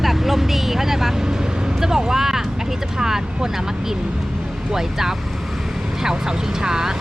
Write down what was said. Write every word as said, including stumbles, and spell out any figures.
แบบลมดีเข้าใจปะ จะบอกว่ากะทิจะพาทุกคนนะมากิน ก๋วยจั๊บ แถวเสาชิงช้า